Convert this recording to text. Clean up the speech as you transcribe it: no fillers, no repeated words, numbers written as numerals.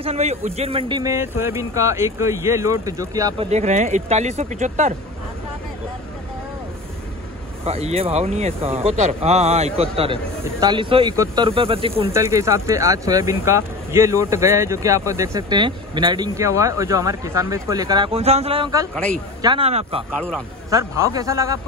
किसान भाई उज्जैन मंडी में सोयाबीन का एक ये लोट जो कि आप देख रहे हैं 4175 का ये भाव नहीं है इसका, 71। हाँ 71 है। 4171 रुपये प्रति क्विंटल के हिसाब से आज सोयाबीन का ये लोट गया है, जो कि आप देख सकते हैं बिनाइडिंग किया हुआ है। और जो हमारे किसान भाई इसको लेकर आया, कौन सा आंसर है अंकल? कढ़ाई। क्या नाम है आपका? कालू राम। सर भाव कैसा लगा आपको?